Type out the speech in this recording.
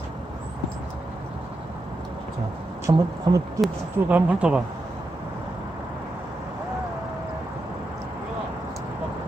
자, 한번 쭉 한번 훑어봐.